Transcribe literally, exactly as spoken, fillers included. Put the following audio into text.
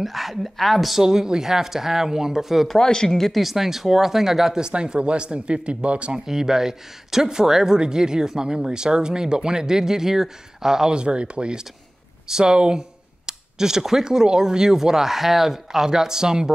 absolutely have to have one, but for the price you can get these things for, I think I got this thing for less than fifty bucks on eBay. Took forever to get here if my memory serves me, but when it did get here, uh, I was very pleased. So just a quick little overview of what I have. I've got some